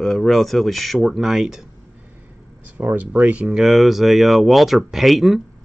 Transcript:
A relatively short night as far as breaking goes. A Walter Payton.